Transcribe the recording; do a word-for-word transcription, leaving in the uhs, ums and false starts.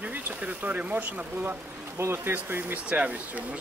Середньовіччя територія Моршина була болотистою місцевістю.